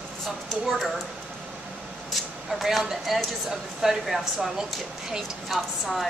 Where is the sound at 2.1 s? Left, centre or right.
Centre.